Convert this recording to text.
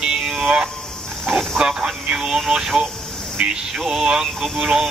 人は国家官業の書立正安国論。